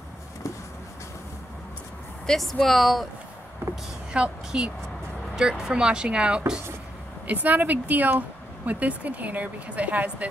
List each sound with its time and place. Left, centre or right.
2.2 s speech: centre
3.6 s a sound: right
4.1 s speech: centre
7.2 s a woman's voice: right